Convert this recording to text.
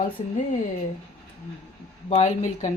కావాల్సింది boil milk అండి.